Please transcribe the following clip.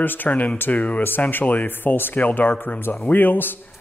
Turned into essentially full-scale darkrooms on wheels.